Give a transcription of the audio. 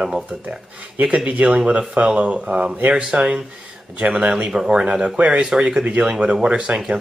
Of the deck. You could be dealing with a fellow air sign, Gemini, Libra, or another Aquarius, or you could be dealing with a water sign,